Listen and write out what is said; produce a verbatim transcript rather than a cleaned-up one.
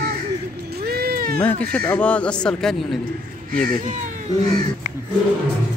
मैं किसी आवाज़ असल क्या नहीं होने दी। ये देखें।